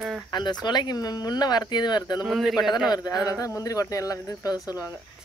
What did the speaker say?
அந்த சொலைக்கு முன்ன வரத்து எது வருது? அந்த முந்திரி கொட்டை தானே வருது. அதனால தான் முந்திரி கொட்டை எல்லாம் இது இப்போ சொல்லுவாங்க.